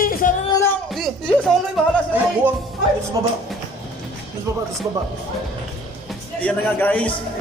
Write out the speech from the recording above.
Isa na lang. Di sa hallway, bahala sila. Ay, buwang. Dito sa baba. Dito sa baba, dito sa baba. Ayan na nga, guys.